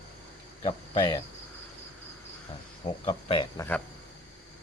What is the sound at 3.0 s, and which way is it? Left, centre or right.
Speech, left.